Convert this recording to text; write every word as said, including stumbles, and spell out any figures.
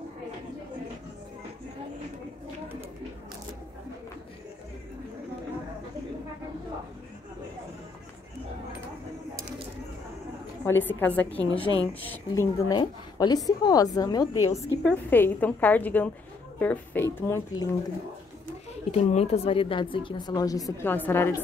Olha esse casaquinho, gente. Lindo, né? Olha esse rosa, meu Deus, que perfeito. É um cardigan perfeito, muito lindo. E tem muitas variedades aqui nessa loja. Isso aqui, ó, essa arara de